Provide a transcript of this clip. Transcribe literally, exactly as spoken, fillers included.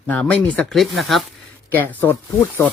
นะไม่มีสคริปต์นะครับ แกะสดพูดสด